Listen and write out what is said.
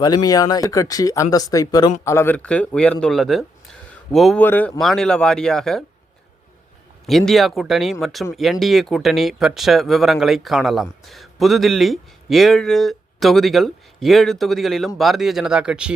வலிமையான கட்சி அந்தஸ்தை பெறும் அளவிற்கு உயர்ந்துள்ளது. ஒவ்வொரு மாநில வாரியாக இந்தியா கூட்டணி மற்றும் என்டிஏ கூட்டணி பெற்ற விவரங்களை காணலாம். புதுதில்லி 7 தொகுதிகள், 7 தொகுதிகளிலும் பாரதிய ஜனதா கட்சி.